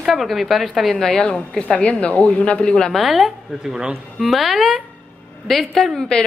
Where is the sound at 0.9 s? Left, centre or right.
Centre.